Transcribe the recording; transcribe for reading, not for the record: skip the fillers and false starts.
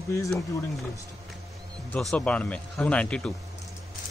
Rupees including GST। 292, 292।